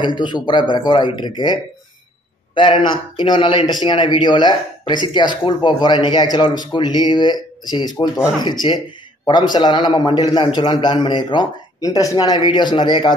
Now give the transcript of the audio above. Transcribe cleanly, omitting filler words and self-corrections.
ஹெல்த்தும் சூப்பராக இப்போ ரெக்கவர் ஆகிட்டு இருக்கு. வேறு என்ன, இன்னொரு நல்ல இன்ட்ரெஸ்டிங்கான வீடியோவில் பிரசித்தியா ஸ்கூல் போக போகிறேன். இன்றைக்கி ஆக்சுவலாக அவளுக்கு school leave, school திறந்துருச்சு. உடம்பு சரியில்லாதனால நம்ம மண்டேலேருந்து அனுப்பிச்சுடலான்னு பிளான் பண்ணியிருக்கிறோம். இன்ட்ரெஸ்டிங்கான வீடியோஸ் நிறைய.